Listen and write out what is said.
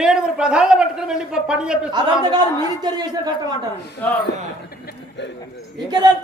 నేను మరి ప్రధానంగా పట్టుకుని వెళ్ళి పని చేపిస్తున్నాను. అదంతా కాదు, మీరిద్దరు చేసిన కష్టం అంటాను. ఇంకా.